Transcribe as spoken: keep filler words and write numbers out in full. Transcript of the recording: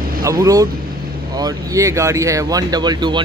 Abu road. और ये गाड़ी है one double two one.